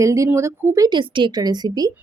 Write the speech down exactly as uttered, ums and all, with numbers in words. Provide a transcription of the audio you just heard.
হেলদির মধ্যে খুবই টেস্টি একটা রেসিপি।